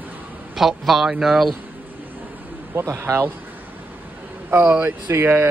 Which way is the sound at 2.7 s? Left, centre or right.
Right.